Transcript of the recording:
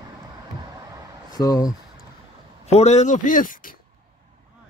Så får dere noe fisk?